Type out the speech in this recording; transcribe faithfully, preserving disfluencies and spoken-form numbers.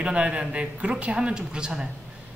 일어나야 되는데 그렇게 하면 좀 그렇잖아요.